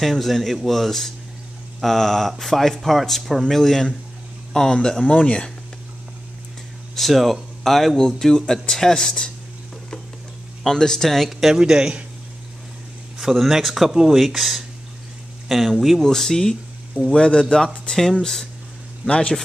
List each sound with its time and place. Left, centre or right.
0.0 s speech: centre
3.4 s speech: centre
5.0 s speech: left
7.0 s speech: centre
10.6 s speech: centre
11.2 s speech: centre
11.5 s speech: centre
13.2 s speech: centre
14.2 s speech: centre
16.0 s speech: centre
17.1 s speech: left
18.2 s speech: centre
19.0 s speech: left